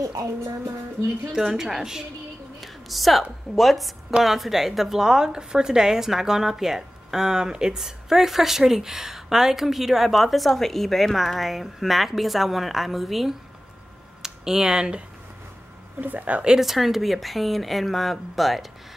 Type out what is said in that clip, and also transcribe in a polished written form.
Go in trash. So, what's going on today? The vlog for today has not gone up yet. It's very frustrating. My computer, I bought this off of eBay, my Mac, because I wanted iMovie. And what is that? Oh, it has turned to be a pain in my butt.